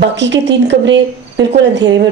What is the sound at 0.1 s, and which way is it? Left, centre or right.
Speech, right.